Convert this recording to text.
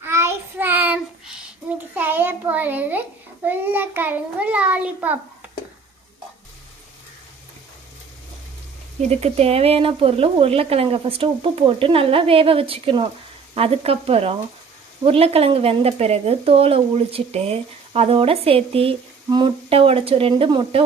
Hi friends, இன்னைக்கு செய்ய போகிறது உருளைக்கிழங்கு லாலிபாப். இதுக்கு தேவையான பொருள் உருளைக்கிழங்கை ஃபஸ்ட்டு உப்பு போட்டு நல்லா வேக வச்சுக்கணும். அதுக்கப்புறம் உருளைக்கிழங்கு வெந்த பிறகு தோலை உளிச்சிட்டு அதோட சேர்த்தி முட்டை உடச்சி 2 முட்டை.